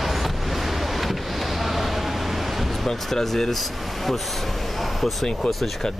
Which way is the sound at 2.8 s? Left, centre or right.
Centre.